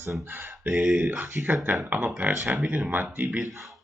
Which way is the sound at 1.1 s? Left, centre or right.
Right.